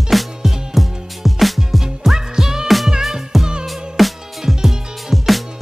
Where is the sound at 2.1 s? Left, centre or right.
Centre.